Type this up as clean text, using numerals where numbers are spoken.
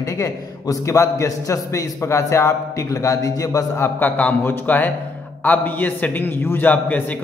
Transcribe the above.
ठीक है। उसके बाद गेस्चर्स पे इस प्रकार से आप टिक लगा दीजिए, बस आपका काम हो चुका है। अब ये सेटिंग यूज आप कैसे